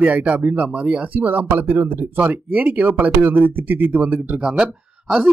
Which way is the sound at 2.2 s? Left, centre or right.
Right.